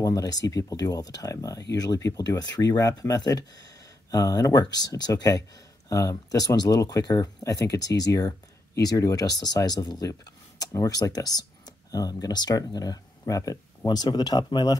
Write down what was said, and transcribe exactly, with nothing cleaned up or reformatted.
One that I see people do all the time. Uh, usually people do a three wrap method, uh, and it works. It's okay. Um, this one's a little quicker. I think it's easier, easier to adjust the size of the loop. And it works like this. Uh, I'm gonna start, I'm gonna wrap it once over the top of my left.